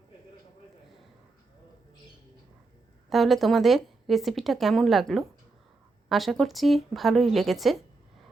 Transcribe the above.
তাহলে তোমাদের রেসিপিটা কেমন লাগলো? আশা করছি ভালোই লেগেছে।